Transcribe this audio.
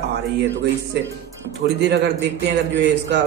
आ रही है। तो गाइस इससे थोड़ी देर अगर देखते हैं अगर जो है इसका।